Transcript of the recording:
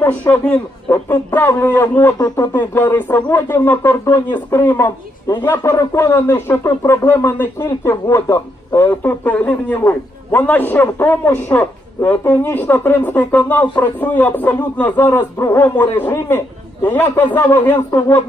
Що він піддавлює воду туди для рисоводів на кордоні з Кримом. І я переконаний, що тут проблема не тільки в водах, тут лівнєвих, вона ще в тому, що Північно-Кримський канал працює абсолютно зараз в другому режимі. І я казав агентству водних